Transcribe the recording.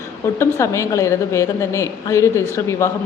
ഒട്ടും സമയം കളയരുത്, വേഗം തന്നെ ആ ഒരു രജിസ്റ്റർ വിവാഹം.